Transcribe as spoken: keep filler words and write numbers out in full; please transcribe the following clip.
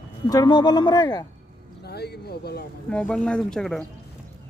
तुमच्याकडे mobile number आहे का? नाही मोबाईल. मोबाईल नाही तुमच्याकडं.